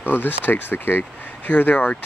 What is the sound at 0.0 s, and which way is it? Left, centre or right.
Speech, left.